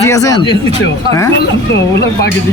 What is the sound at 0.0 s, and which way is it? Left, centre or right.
Speech, centre.